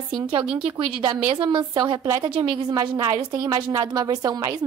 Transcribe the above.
Assim que alguém que cuide da mesma mansão repleta de amigos imaginários tenha imaginado uma versão mais